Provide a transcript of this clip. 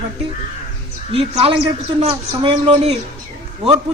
కాబట్టి ఈ కాలం గడుపుతున్న సమయంలోని ఓర్పు.